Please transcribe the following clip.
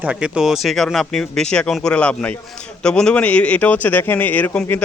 থাকে, তো সেই কারণে আপনি বেশি অ্যাকাউন্ট করে লাভ নাই। তো বন্ধুগণ, এটা হচ্ছে দেখেন এরকম কিন্তু।